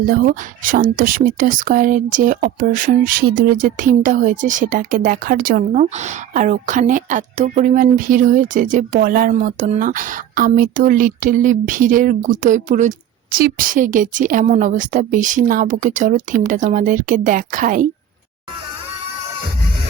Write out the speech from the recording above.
মালদহ সন্তোষ মিত্র স্কোয়ারের যে অপারেশন সিঁদুরের যে থিমটা হয়েছে সেটাকে দেখার জন্য। আর ওখানে এত পরিমাণ ভিড় হয়েছে যে বলার মতন না। আমি তো লিটারেলি ভিড়ের গুঁতোয় পুরো চিপসে গেছি, এমন অবস্থা। বেশি না বকে চলো থিমটা তোমাদেরকে দেখাই।